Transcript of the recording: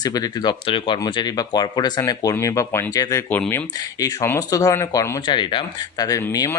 Municipality দপ্তরের কর্মচারী বা কর্পোরেশনের কর্মী বা পঞ্চায়েতের কর্মী, এই সমস্ত ধরনের কর্মচারীরা তাদের মে।